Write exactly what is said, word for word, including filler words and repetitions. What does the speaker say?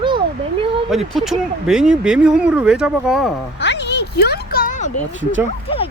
매미 허물. 아니, 포충 매미 매미 허물을 왜 잡아가? 아니, 귀여우니까. 아, 진짜? 형태가.